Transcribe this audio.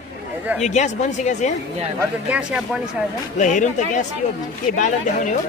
यो gas बनिसकेको छ यहाँ? हजुर, ग्यास यहाँ बनिसकेको छ। ल हेरौँ त ग्यास, यो के बालेर देखाउने हो?